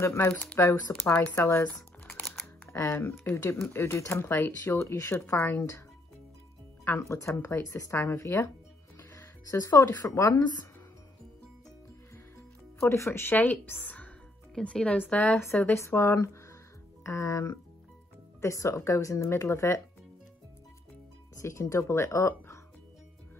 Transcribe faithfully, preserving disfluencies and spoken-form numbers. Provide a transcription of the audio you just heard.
Most bow supply sellers um, who do, who do templates, you'll, you should find antler templates this time of year. So there's four different ones, four different shapes. You can see those there. So this one, um, this sort of goes in the middle of it, so you can double it up.